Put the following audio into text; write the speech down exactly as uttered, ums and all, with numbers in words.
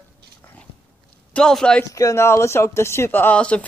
twaalf likes kunnen halen, zou ik dat super awesome.